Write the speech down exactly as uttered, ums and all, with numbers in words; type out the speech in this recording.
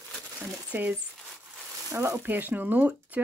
And it says a little personal note to